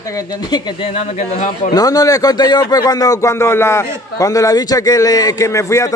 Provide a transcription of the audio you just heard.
Que tiene nada que lo por. No, no les conté yo, pues, cuando la bicha que me fui a